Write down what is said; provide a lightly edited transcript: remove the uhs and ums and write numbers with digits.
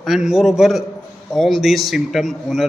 And moreover, all these symptom owner